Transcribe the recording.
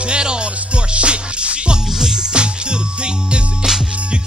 That all to start shit. Fucking with the beat to the beat is the E. You